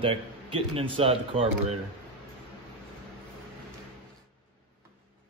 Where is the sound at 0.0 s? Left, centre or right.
Centre.